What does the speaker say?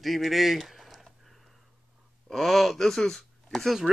DVD. Oh, is this